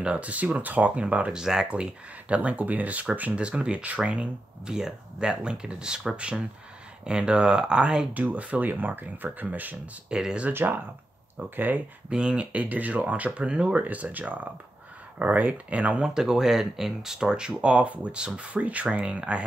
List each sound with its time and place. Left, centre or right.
0.0 s speech: right
8.1 s speech: right
10.0 s speech: centre
10.5 s speech: right
12.1 s speech: centre
16.1 s speech: centre